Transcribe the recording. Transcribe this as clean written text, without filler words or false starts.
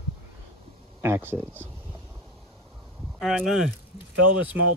Axe is. All right, I'm gonna fell this small